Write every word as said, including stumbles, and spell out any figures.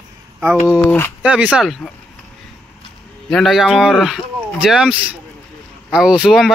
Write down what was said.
ଆଉ ଏ ବିଶାଲ, ଯେନ୍ଟାକି ଆମର ଜେମ୍ସ ଆଉ ଶୁଭମ।